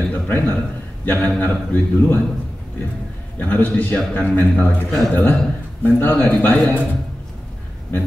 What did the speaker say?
Entrepreneur, jangan ngarep duit duluan. Ya. Yang harus disiapkan mental kita adalah mental nggak dibayar.